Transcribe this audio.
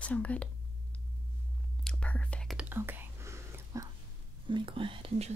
Sound good? Perfect. Okay. Well, let me go ahead and just.